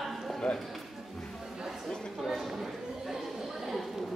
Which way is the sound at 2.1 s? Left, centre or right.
Centre.